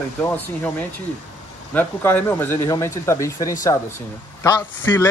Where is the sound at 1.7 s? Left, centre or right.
Centre.